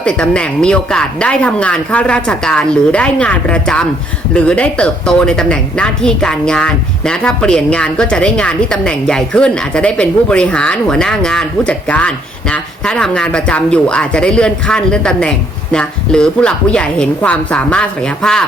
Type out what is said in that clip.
ติดตำแหน่งมีโอกาสได้ทำงานข้าราชการหรือได้งานประจำหรือได้เติบโตในตำแหน่งหน้าที่การงานนะถ้าเปลี่ยนงานก็จะได้งานที่ตำแหน่งใหญ่ขึ้น อาจจะได้เป็นผู้บริหารหัวหน้างานผู้จัดการนะถ้าทำงานประจำอยู่อาจจะได้เลื่อนขั้นเลื่อนตำแหน่งนะหรือผู้หลักผู้ใหญ่เห็นความสามารถศักยภาพ